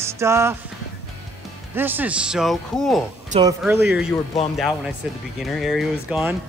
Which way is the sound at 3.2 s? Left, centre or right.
Centre.